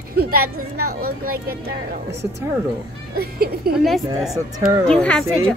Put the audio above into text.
That does not look like a turtle. It's a turtle. I messed up. That's a turtle. You have to